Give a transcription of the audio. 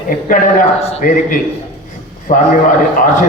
ఎక్కడైనా వీరికి స్వామివారి.